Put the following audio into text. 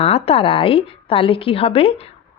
তাড়াই তাহলে কি হবে?